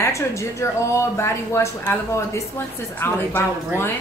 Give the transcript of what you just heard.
Natural ginger oil body wash with olive oil. This one says only about one.